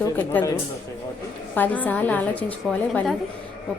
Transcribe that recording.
ఎక్కదు. 10 సార్లు ఆలోచించుకోవాలి. 10.